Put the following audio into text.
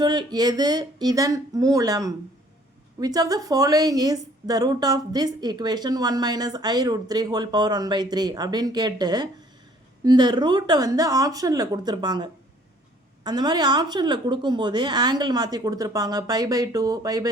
எது இதன் மூலம்? Which of the following is the root of this equation 1 minus I root 3 whole power 1 by 3 அப்படின்னு கேட்டு இந்த ரூட்டை வந்து ஆப்ஷனில் கொடுத்துருப்பாங்க. அந்த மாதிரி ஆப்ஷனில் கொடுக்கும்போது ஆங்கிள் மாற்றி கொடுத்துருப்பாங்க. Pi by 2, pi by.